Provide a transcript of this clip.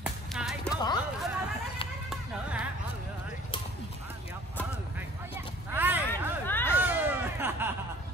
Hai, nữa hả? Ừ, hay quá. Đây, ừ.